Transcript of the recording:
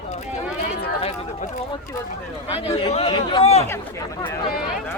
아이고, 한번 찍어주세요. 아니, 애기 한번 찍을게요.